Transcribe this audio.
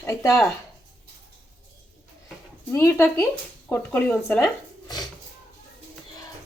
ಆಯಿತಾ? ನೀಟಾಗಿ ಕೊಟ್ಕೊಳ್ಳಿ ಒಂದ್ಸಲ.